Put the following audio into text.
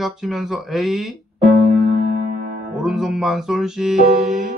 합치면서 A, 오른손만 솔, 시.